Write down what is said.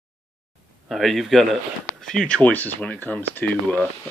Alright, you've got a few choices when it comes to